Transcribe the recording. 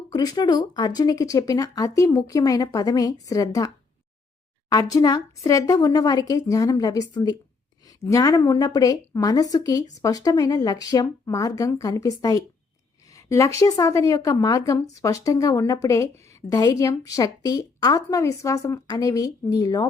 కృష్ణుడు అర్జునికి చెప్పిన అతి ముఖ్యమైన పదమే శ్రద్ధ. అర్జున, శ్రద్ధ ఉన్నవారికే జ్ఞానం లభిస్తుంది. జ్ఞానం ఉన్నప్పుడే మనస్సుకి స్పష్టమైన లక్ష్యం, మార్గం కనిపిస్తాయి. లక్ష్య సాధన యొక్క మార్గం స్పష్టంగా ఉన్నప్పుడే ధైర్యం, శక్తి, ఆత్మవిశ్వాసం అనేవి నీ.